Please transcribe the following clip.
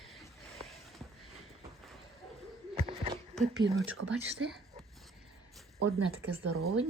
Пепіночко, бачите? Одне таке здоровеньке.